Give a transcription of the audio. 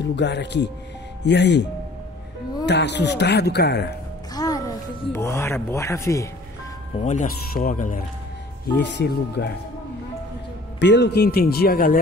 Lugar aqui. E aí? Tá assustado, cara? Cara, bora, bora ver. Olha só, galera. Esse lugar. Pelo que entendi, a galera.